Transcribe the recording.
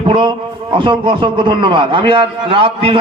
পুরো অসংখ্য অসংখ্য ধন্যবাদ। আমি আর রাত দীর্ঘ।